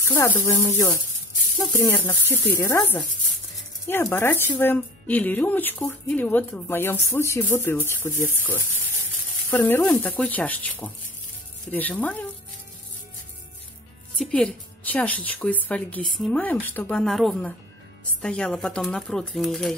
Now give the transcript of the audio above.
Складываем ее, ну, примерно в 4 раза и оборачиваем или рюмочку, или вот в моем случае бутылочку детскую. Формируем такую чашечку. Прижимаем. Теперь чашечку из фольги снимаем, чтобы она ровно стояла потом на противне, я